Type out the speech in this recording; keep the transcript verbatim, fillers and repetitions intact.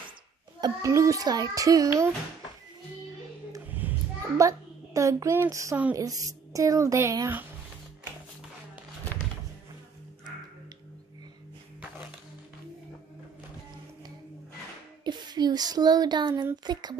a blue sky too, but the green song is still there. If you slow down and think about